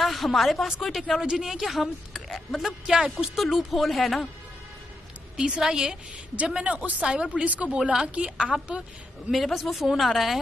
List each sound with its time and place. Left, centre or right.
0.0 s speech: centre
2.9 s a woman's voice: centre
3.3 s speech: centre
5.4 s a woman's voice: centre
6.5 s a woman's voice: right
9.3 s speech: centre